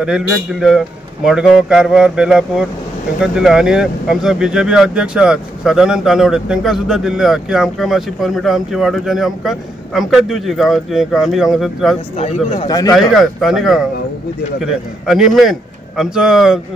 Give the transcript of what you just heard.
रेल्वेक दिल्ले, मडगांव, कारवार, बेलापूर तांकां दिले. आनी आमचो BJP अध्यक्ष आहा सदानंद तानावडे, तांकां सुद्दां दिल्ले आहा की आमकां मातशी परमिटां आमची वाडोवची आनी आमकांच दिवची गांवाची, आमी हांगासर त्रास स्थानीक आहा कितें. आनी मेन आमचो.